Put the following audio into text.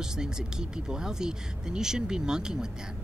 Things that keep people healthy, then you shouldn't be monkeying with that.